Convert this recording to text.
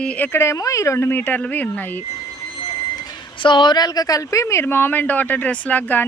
ఇక్కడేమో ఈ 2 మీటర్లవి ఉన్నాయి. సో ఓవరాల్గా కలిపి మీరు mom and daughter dress లాగా కానీ.